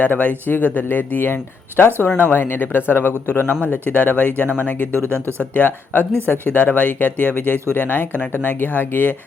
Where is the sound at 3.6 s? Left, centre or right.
Left.